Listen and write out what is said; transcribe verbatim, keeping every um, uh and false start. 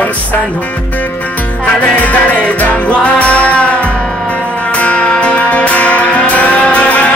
Sano, à l'aide, à l'aide à moi.